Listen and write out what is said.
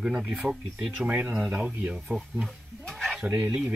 Begynder at blive fugtigt. Det er tomaterne, der afgiver fugten. Så det er lige.